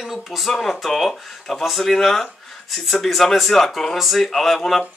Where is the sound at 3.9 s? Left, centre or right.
Centre.